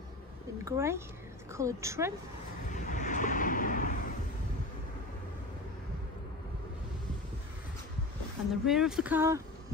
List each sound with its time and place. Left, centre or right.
0.7 s a woman's voice: centre
2.7 s vehicle: left
8.6 s speech: centre